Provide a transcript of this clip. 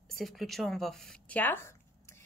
Се включвам в тях.